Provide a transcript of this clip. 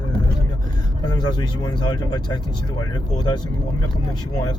하며 화성사수 25년 4월 전까지 자격증 취득 완료했고 달성 완벽 감독 시공하여.